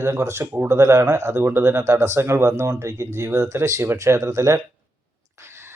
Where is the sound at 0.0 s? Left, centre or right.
Right.